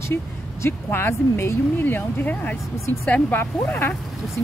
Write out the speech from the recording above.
De quase meio milhão de reais. O Sindserm vai apurar. O